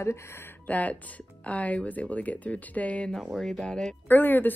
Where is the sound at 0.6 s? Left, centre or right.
Left.